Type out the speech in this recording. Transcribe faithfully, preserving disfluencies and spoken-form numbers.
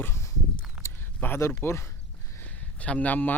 বাহাদুরপুর, সামনে আম্মা।